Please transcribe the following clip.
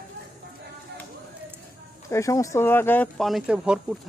এই সমস্ত জায়গায় পানিতে ভরপুর।